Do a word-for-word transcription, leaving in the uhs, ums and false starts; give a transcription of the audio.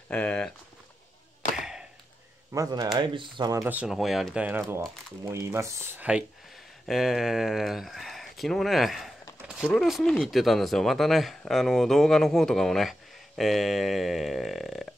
えー、まずね、アイビスサマーダッシュの方やりたいなとは思います。はい。えー、昨日ね、プロレス見に行ってたんですよ。またね、あの、動画の方とかもね、えー、